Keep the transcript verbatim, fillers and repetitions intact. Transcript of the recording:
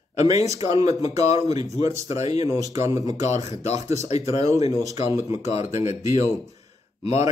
'N Mens kan met mekaar oor die woord stry en ons kan met mekaar gedagtes uitruil en ons kan met mekaar dinge deel. Maar